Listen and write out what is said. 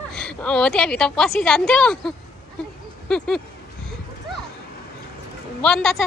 हो, त्यहाँभित्र पसिजान्थ्यो। बन्द छ।